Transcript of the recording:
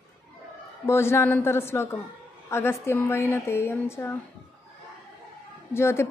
భోజనానంతర శ్లోకం. అగస్త్యం వైనతేయం చ జ్యోతి.